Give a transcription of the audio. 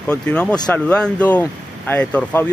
Continuamos saludando a Héctor Fabio.